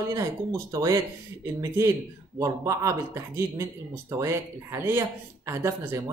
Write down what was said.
لينا هيكون مستويات ال 204 بالتحديد من المستويات الحالية. أهدافنا زي ما.